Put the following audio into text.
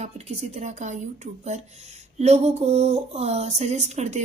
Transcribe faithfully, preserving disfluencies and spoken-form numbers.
फिर किसी तरह का यूट्यूब पर लोगों को सजेस्ट करते।